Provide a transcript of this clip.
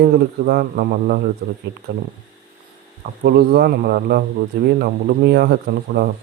விஷயங்களுக்கு தான் நம்ம அல்லாஹ்விடத்தில் கேட்கணும். அப்பொழுதுதான் நம்ம அல்லாஹ் உதவியை நாம் முழுமையாக கண்கூடாக.